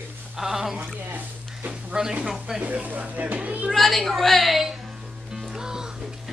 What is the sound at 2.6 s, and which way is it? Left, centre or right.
Speech, right.